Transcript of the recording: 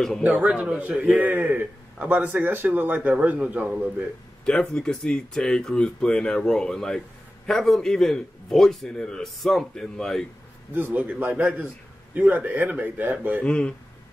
The original shit, yeah. I'm about to say that shit looked like the original junk a little bit. Definitely could see Terry Crews playing that role and like have him even voicing it or something. Like just look at like that. Just you would have to animate that, but.